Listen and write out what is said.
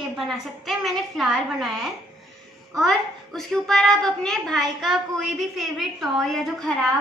बना सकते हैं। मैंने फ्लावर बनाया है और उसके ऊपर आप अपने भाई का कोई भी फेवरेट टॉय या जो ख़राब।